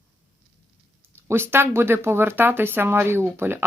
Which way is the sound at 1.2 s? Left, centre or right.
Right.